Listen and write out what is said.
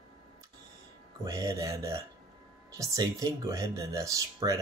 Go ahead and just same thing, go ahead and spread